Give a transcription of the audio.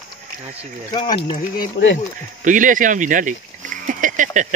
Kangan na, kaya po din. Pagili siya ang binalik.